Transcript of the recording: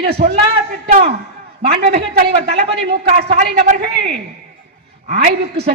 இது சொல்லாத திட்டம். மாண்புமிகு தலைவர் தளபதி மு.க. ஸ்டாலின் அவர்கள் ஆய்வுக்கு.